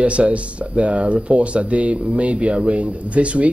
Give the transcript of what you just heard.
DSS, there are reports that they may be arraigned this week.